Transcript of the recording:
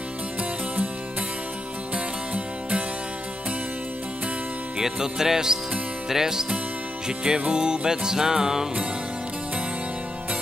Je to trest, trest, že tě vůbec znám.